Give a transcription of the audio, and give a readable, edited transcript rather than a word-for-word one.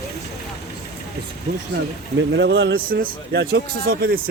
Konuşun abi. Merhabalar, nasılsınız? Ya çok kısa sohbet etsek.